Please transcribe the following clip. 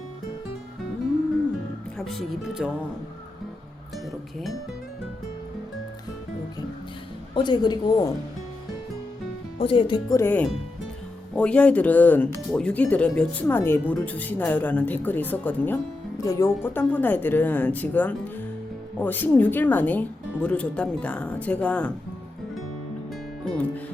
합식 이쁘죠? 이렇게. 어제 그리고 어제 댓글에 이 아이들은 뭐 유기들은 몇 주 만에 물을 주시나요? 라는 댓글이 있었거든요. 근데 요 꽃단분 아이들은 지금 16일 만에 물을 줬답니다. 제가.